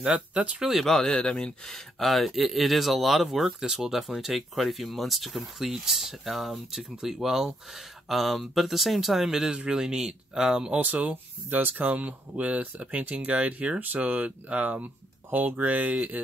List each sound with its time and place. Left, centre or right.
0.7 s speech: centre
1.0 s speech: centre
11.1 s speech: right